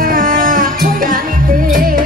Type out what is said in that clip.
Yanti.